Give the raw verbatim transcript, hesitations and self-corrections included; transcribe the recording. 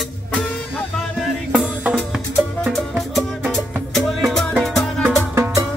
(no speech)